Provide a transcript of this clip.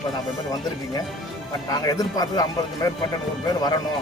40 பேர் வந்திருப்பீங்க. பட் நாங்கள் எதிர்பார்த்தது 50க்கு மேற்பட்ட 100 பேர் வரணும்.